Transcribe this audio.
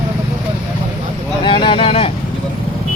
அண்ணே, அண்ணே, அண்ணே, அண்ணே.